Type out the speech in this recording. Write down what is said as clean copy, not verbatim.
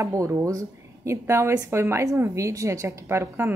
Saboroso. Então, esse foi mais um vídeo, gente, aqui para o canal.